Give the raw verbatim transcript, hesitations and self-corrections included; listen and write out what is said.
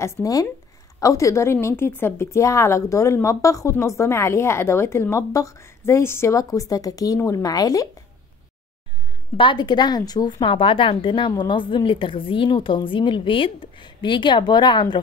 الأسنان، أو تقدري ان انتي تثبتيها على جدار المطبخ وتنظمي عليها أدوات المطبخ زي الشوك والسكاكين والمعالق. بعد كده هنشوف مع بعض عندنا منظم لتخزين وتنظيم البيض، بيجي عبارة عن.